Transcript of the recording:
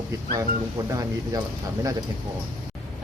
ผิดทางลุงพลได้มีพยานหลักฐานไม่น่าจะเพียงพอ